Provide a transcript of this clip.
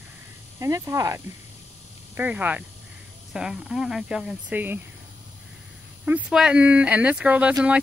And it's hot. Very hot. So I don't know if y'all can see. I'm sweating, and this girl doesn't like